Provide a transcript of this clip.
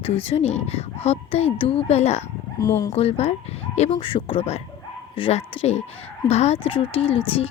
দুজনে হপ্তায় দুবেলা মঙ্গলবার এবং শুক্রবার রাত্রে ভাত, রুটি, লুচি।